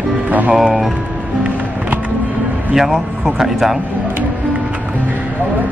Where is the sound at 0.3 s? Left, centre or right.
Right.